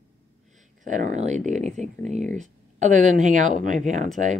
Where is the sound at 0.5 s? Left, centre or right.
Right.